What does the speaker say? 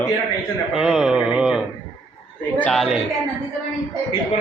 Tension नाही. हो, चालेल. त्या नदीचं पाणी इथे येतं.